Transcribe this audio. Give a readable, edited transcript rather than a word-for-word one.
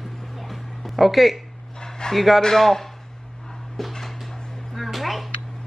Yeah. Okay, you got it all. All right.